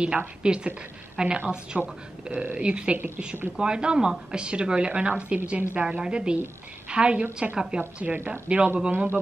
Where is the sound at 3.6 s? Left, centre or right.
Centre.